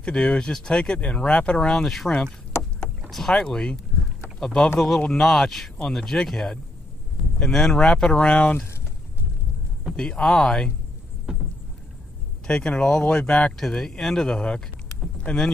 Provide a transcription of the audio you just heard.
To do is just take it and wrap it around the shrimp tightly above the little notch on the jighead, and then wrap it around the eye, taking it all the way back to the end of the hook, and then